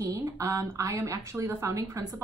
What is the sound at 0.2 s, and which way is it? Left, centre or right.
A woman's voice, right.